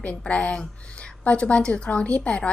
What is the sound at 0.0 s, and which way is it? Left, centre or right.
A woman's voice, left.